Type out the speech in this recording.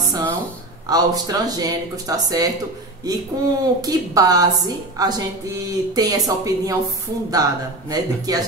Aos transgênicos, tá certo? E com que base a gente tem essa opinião fundada, né? De que a